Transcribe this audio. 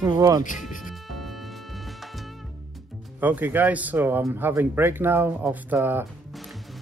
Move on. Okay guys, so I'm having break now after.